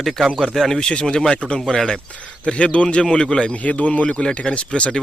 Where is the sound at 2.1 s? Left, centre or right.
Left.